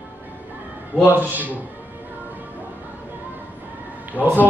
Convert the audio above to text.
모아주시고 여섯.